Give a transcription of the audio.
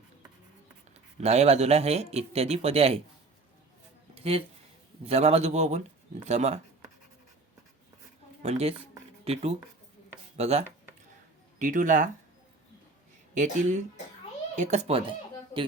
नावे बाजूला हे इत्यादी पदे आहे. तसेच जमा बाजू पाहू आपण. जमा म्हणजेच T2. बघा, T2ला येथील एकच पद आहे. ते.